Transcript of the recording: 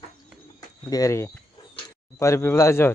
ગેરી. પર પીવડાવજો.